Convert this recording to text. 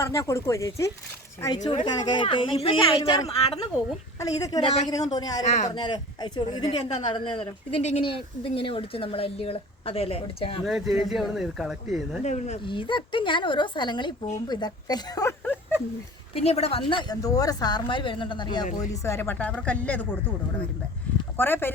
പറഞ്ഞാൽ കൊടുക്കുവോ ചേച്ചി അയച്ചു കൊടുക്കാനൊക്കെ ആയിട്ട്? ഇപ്പൊ ഈ ഒരു അടന്നു പോകും. അല്ല, ഇതൊക്കെ ഒരു ആഗ്രഹം തോന്നി ആരെങ്കിലും പറഞ്ഞാല് അയച്ചു കൊടുക്കും. ഇതിന്റെ എന്താ നടന്നേരം? ഇതിന്റെ ഇങ്ങനെ ഇതിങ്ങനെ ഒടിച്ച് നമ്മൾ അല്ലുകൾ അതെല്ലേ? ഒടിച്ച. ചേച്ചി അവിടെ നിന്ന് കളക്ട് ചെയ്യുന്നത്. ഇതൊക്കെ ഞാൻ ഓരോ സ്ഥലങ്ങളിൽ പോകുമ്പോൾ ഇതൊക്കെ. പിന്നെ ഇവിടെ വന്ന എന്തോരം സാർമാർ വരുന്നുണ്ടെന്നറിയാം, പോലീസുകാരെ, പട്ട അവർക്കെല്ലാം ഇത് കൊടുത്തു വിടും. ഇവിടെ വരുമ്പോൾ കുറേ പേര്.